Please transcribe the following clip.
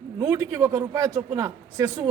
100కి 1 రూపాయి చొప్పున సెస్సు.